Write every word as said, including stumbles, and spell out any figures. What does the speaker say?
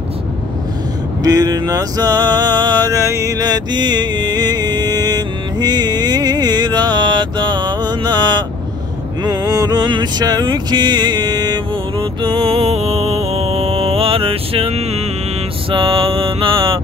Bir nazar eyledin Hira dağına, nurun şevki vurdu arşın sağına.